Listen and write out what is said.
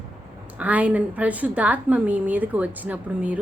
ఆయన పరిశుద్ధాత్మ మీ మీదకు వచ్చినప్పుడు మీరు.